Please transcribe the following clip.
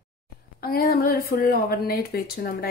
അങ്ങനെ നമ്മളൊരു full overnight വെച്ചു നമ്മുടെ.